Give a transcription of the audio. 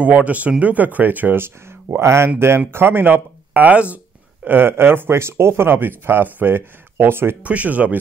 Toward the Sundhnúka craters, and then coming up as earthquakes open up its pathway, also it pushes up